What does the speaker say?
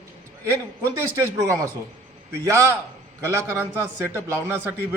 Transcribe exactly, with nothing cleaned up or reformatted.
हे कोणतेही stage programme असो, तर या कलाकारांचा सेटअप लावण्यासाठी.